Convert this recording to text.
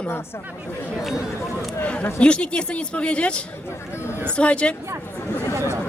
Już nikt nie chce nic powiedzieć? Słuchajcie.